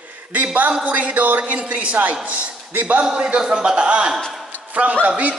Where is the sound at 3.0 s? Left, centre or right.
Centre.